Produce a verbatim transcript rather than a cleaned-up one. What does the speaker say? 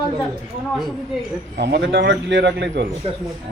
কোনো অসুবিধে। আমাদেরটা আমরা ক্লিয়ার রাখলেই তো হলো।